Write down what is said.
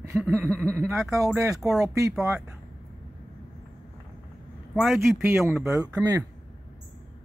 I call that squirrel Peapot. Why did you pee on the boat? Come here.